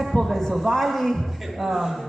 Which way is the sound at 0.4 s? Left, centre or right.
Centre.